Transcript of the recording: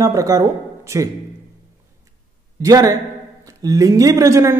પ્રકારો છે. જ્યારે લિંગી પ્રજનન.